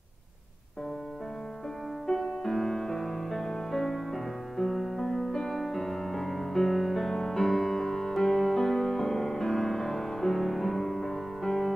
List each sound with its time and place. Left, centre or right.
2.1 s music: centre